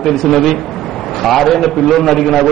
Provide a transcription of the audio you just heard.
తెలిసినవి. 6 ఏళ్ల పిల్లల్ని అడిగినా.